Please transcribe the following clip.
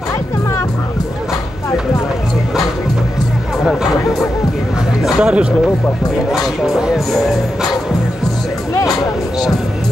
Ajde makni. Stari što je opasno. Ne.